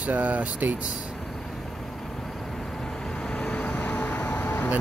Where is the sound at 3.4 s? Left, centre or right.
Left.